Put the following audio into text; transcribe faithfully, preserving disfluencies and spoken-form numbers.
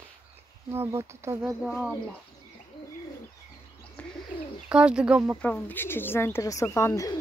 No bo to to wiadomo. Każdy gołąb ma prawo być czymś zainteresowany.